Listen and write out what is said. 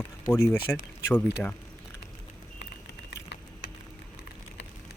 পরিবেশের ছবিটা।